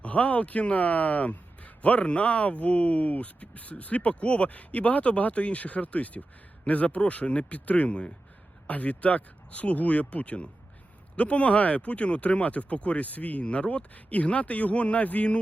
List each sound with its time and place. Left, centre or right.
0.0 s speech: left
13.4 s speech: left
13.9 s speech: left